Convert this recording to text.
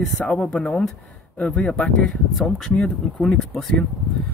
Ist sauber benannt, wie ein Backel zusammengeschnürt und kann nichts passieren.